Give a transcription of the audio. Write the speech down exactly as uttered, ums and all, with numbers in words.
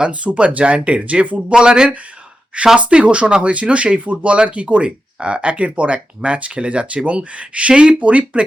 Super জায়ান্টের যে ফুটবলারের শাস্তি ঘোষণা হয়েছিল, সেই ফুটবলার কি করে আহ, একের পর এক ম্যাচ খেলে যাচ্ছে এবং সেই পরিপ্রেক্ষিতে।